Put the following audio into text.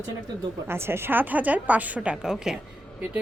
আচ্ছা, 7500 টাকা, ওকে। এটা।